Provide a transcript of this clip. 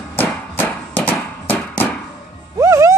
Woohoo!